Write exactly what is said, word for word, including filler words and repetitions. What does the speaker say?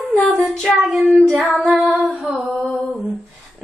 Another dragon down the hole.